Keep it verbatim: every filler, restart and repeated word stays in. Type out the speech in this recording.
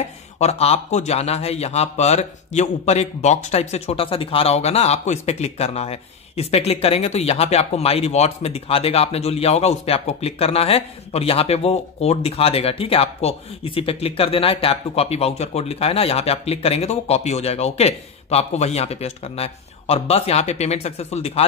और आपको जाना है यहाँ पर, ये ऊपर एक बॉक्स टाइप से छोटा सा दिखा रहा होगा ना, आपको इस पे क्लिक करना है। इस पे क्लिक करेंगे तो यहाँ पे आपको माई रिवॉर्ड्स में दिखा देगा, आपने जो लिया होगा उस पे आपको क्लिक करना है और यहाँ पे वो कोड दिखा देगा, ठीक है। आपको इसी पे क्लिक कर देना है, tap to copy voucher code लिखा है ना, यहाँ पे आप क्लिक करेंगे तो वो कॉपी हो जाएगा। ओके, तो आपको वही यहाँ पे पेस्ट करना है और बस यहाँ पे पेमेंट सक्सेसफुल दिखा।